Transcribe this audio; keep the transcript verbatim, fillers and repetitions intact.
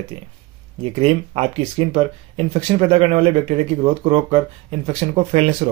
है। ये क्रीम आपकी स्किन पर इन्फेक्शन पैदा करने वाले बैक्टीरिया की ग्रोथ को रोककर इन्फेक्शन को फैलने से रोकती है।